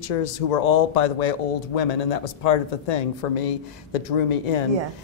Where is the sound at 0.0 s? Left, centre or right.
Left.